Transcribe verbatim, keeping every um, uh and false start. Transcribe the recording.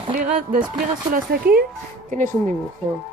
Pliega, despliegas solo hasta aquí, tienes un dibujo.